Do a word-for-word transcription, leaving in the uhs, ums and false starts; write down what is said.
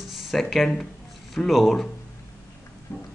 Second floor.